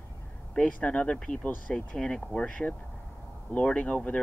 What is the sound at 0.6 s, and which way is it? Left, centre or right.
Speech, centre.